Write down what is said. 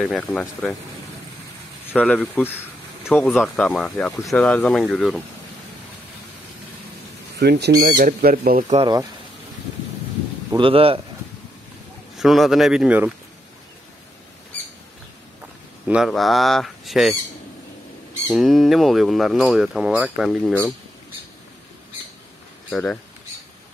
Yakınlaştırayım. Şöyle bir kuş. Çok uzakta ama. Ya kuşları her zaman görüyorum. Suyun içinde garip garip balıklar var. Burada da şunun adı ne bilmiyorum. Bunlar şey. Hindi mi oluyor bunlar? Ne oluyor tam olarak ben bilmiyorum. Şöyle.